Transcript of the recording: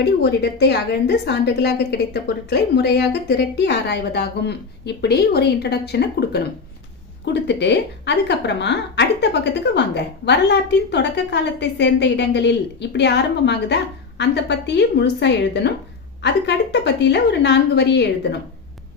ஓரிடத்தை அகழ்ந்து சான்றுகளாக கிடைத்த பொருட்களை முறையாக திரட்டி ஆராய்வதாகும். இப்படி ஒரு இன்ட்ரடக்ஷனை கொடுக்கணும். கொடுத்துட்டு அதுக்கப்புறமா அடுத்த பக்கத்துக்கு வாங்க. வரலாற்றின் தொடக்க காலத்தை சேர்ந்த இடங்களில் இப்படி ஆரம்பமாகுதா, அந்த பத்தியை முழுசா எழுதணும். அதுக்கு அடுத்த பத்தியில ஒரு 4 வரியை எழுதணும்.